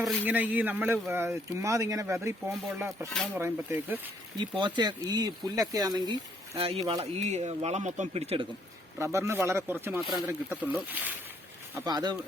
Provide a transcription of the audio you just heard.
ഇങ്ങനെ ഈ നമ്മൾ ചുമ്മാതെ ഇങ്ങനെ വെതറി പോകുമ്പോഴുള്ള പ്രശ്നം എന്ന് പറയുമ്പോഴത്തേക്ക് ഈ പോച്ച ഈ പുല്ലൊക്കെ ആണെങ്കിൽ ഈ വളം മൊത്തം പിടിച്ചെടുക്കും. റബ്ബറിന് വളരെ കുറച്ച് മാത്രമേ അതിന് കിട്ടത്തുള്ളൂ. അപ്പോൾ അത്